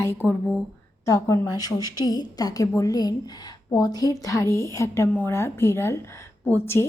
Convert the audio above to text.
করব। তখন মা ষষ্ঠী তাকে বললেন, পথের ধারে একটা মরা বিড়াল পচে।